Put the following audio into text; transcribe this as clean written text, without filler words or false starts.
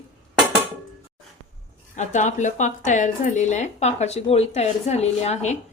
आता आपला पाक तयार झालेला आहे, पाकाची गोळी तयार झालेली आहे.